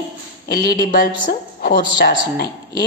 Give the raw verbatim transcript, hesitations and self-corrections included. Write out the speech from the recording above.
L E D bulbs four stars ఉన్నాయి.